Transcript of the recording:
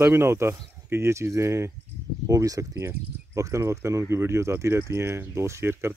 भी ना होता कि ये चीज़ें हो भी सकती हैं। वक्तन वक्तन उनकी वीडियोज़ आती रहती हैं, दोस्त शेयर करते।